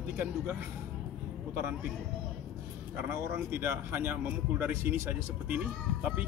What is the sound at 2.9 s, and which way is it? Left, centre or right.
Speech, right.